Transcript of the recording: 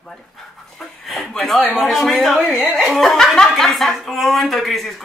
¿Vale? Bueno, hemos resumido muy bien, ¿eh? Hubo un momento de crisis.